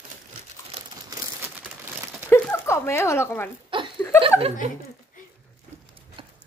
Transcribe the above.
কমেই হ'ল অকণমান।